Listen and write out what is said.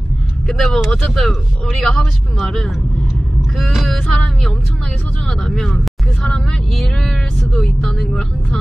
근데 뭐 어쨌든 우리가 하고 싶은 말은 그 사람이 엄청나게 소중하다면 그 사람을 잃을 수도 있다는 걸 항상.